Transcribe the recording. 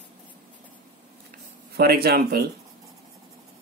For example,